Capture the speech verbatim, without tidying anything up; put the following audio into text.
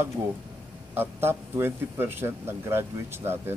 Bago at top twenty percent ng graduates natin.